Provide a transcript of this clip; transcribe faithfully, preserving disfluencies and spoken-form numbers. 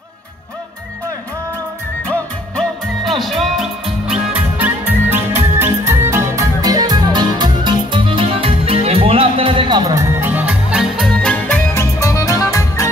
Așa. E bun laptele de capră.